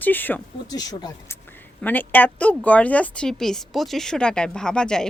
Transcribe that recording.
2500। 2500 টাকা। মানে এত gorgeous three piece 2500 টাকায়, ভাবা যায়।